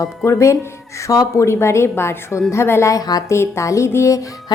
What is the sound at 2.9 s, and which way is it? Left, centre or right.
Speech, left.